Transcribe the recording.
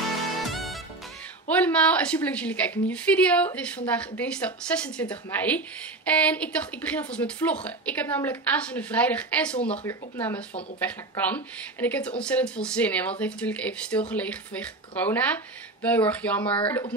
Hoi allemaal en super leuk dat jullie kijken naar een nieuwe video. Het is vandaag dinsdag 26 mei en ik dacht ik begin alvast met vloggen. Ik heb namelijk aanstaande vrijdag en zondag weer opnames van Op Weg naar Cannes. En ik heb er ontzettend veel zin in, want het heeft natuurlijk even stilgelegen vanwege corona. Wel heel erg jammer. De